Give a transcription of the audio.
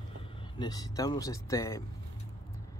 Necesitamos.